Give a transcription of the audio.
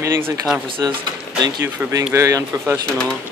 Meetings and conferences. Thank you for being very unprofessional.